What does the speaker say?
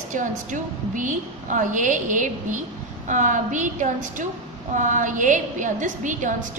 Turns to B, A, A, B, B turns to A, this B turns to.